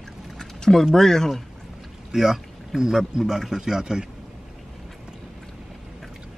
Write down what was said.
Too much bread, huh? Yeah. We about to see how it tastes.